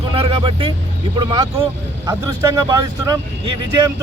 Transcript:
ఉన్నారు కాబట్టి ఇప్పుడు మాకు అదృష్టంగా భావిస్తున్నాం. ఈ విజయంతో.